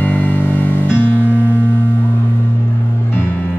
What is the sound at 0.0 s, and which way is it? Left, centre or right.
Music, centre.